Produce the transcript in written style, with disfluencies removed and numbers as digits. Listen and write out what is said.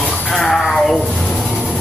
Ow.